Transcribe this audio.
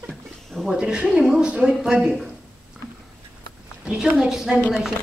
Вот, решили мы устроить побег. Причем, значит, с нами была еще